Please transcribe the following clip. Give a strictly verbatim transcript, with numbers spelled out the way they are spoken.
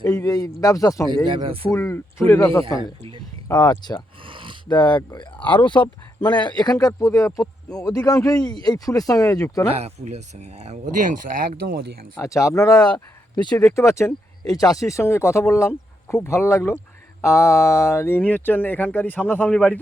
এই এই ব্যবসার সঙ্গে, এই ব্যবসার ফুল ফুলের ব্যবসার সঙ্গে। নিয়ে, হ্যাঁ, ফুলের নিয়ে। আচ্ছা, আরও সব মানে এখানকার প্রতি- প্রত- অধিকাংশই এই ফুলের সঙ্গে যুক্ত না? হ্যাঁ, ফুলের সঙ্গে, হ্যাঁ, অধিকাংশ, একদম অধিকাংশ। আচ্ছা, আপনারা নিশ্চয়ই দেখতে পাচ্ছেন এই চাষির সঙ্গে কথা বললাম, খুব ভালো লাগলো। আর ইনি হচ্ছেন এখানকারই সামনাসামনি বাড়ি।